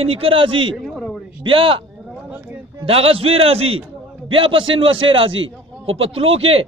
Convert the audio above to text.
نیکه راځي، بیا دغه زوی راځي، بیا پسې نوسې راځي، خو په تلو کې.